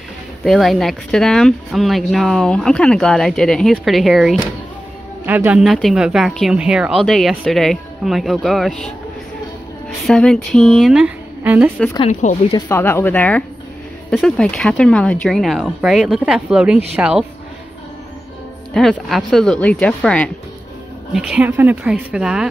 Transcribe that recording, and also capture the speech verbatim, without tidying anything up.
They lay next to them. I'm like, no. I'm kind of glad I didn't. He's pretty hairy. I've done nothing but vacuum hair all day yesterday. I'm like, oh gosh. seventeen. And this is kind of cool. We just saw that over there. This is by Catherine Malandrino, right? Look at that floating shelf. That is absolutely different. I can't find a price for that.